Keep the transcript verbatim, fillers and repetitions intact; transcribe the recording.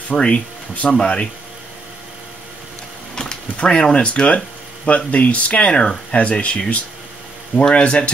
Free from somebody. The print on it's good, but the scanner has issues. Whereas that